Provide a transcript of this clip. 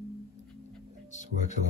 It works a lot.